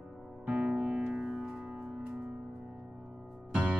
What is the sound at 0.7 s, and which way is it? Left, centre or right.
Music, centre.